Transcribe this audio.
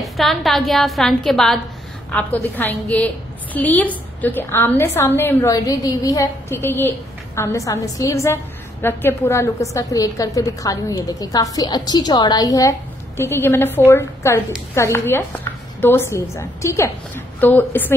Front आ गया। Front के बाद आपको दिखाएंगे स्लीव्स, जो कि आमने सामने एम्ब्रॉयडरी दी हुई है, ठीक है। ये आमने सामने स्लीव्स है, रख के पूरा लुक इसका क्रिएट करके दिखा रही हूँ। ये देखिए काफी अच्छी चौड़ाई है, ठीक है। ये मैंने फोल्ड करी हुई है, दो स्लीव्स हैं, ठीक है। तो इसमें।